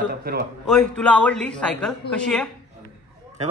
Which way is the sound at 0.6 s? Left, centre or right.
Centre.